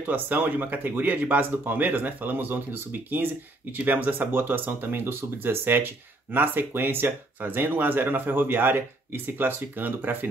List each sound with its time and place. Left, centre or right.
0.0 s speech: right